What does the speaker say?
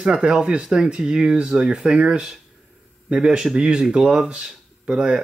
It's not the healthiest thing to use your fingers. Maybe I should be using gloves, but I